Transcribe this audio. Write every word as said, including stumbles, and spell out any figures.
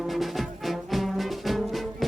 (no speech)